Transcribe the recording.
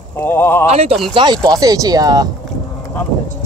哇！按呢就毋知伊大细只啊。